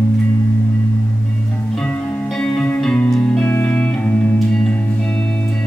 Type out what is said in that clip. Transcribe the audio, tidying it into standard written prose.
(no speech)